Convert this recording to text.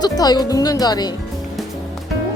좋다, 이거 눕는 자리.